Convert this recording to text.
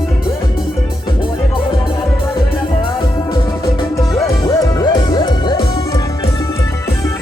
วันนี้ขอบคุณอาจารย์ทุกท่านด้วยนะครับ เฮ้ยเฮ้ยเฮ้ยเฮ้ยเฮ้ย